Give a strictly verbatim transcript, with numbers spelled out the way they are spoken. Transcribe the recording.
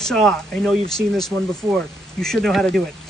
Saw. I know you've seen this one before. You should know how to do it.